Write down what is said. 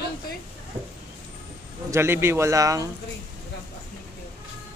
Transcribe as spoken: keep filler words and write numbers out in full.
Jollibee walang.